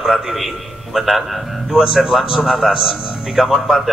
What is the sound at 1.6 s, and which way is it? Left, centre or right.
Speech, centre.